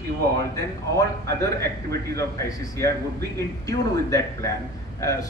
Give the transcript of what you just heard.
Evolved, then all other activities of ICCR would be in tune with that plan.